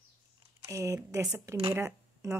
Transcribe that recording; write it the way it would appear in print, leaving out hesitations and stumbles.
Dessa primeira.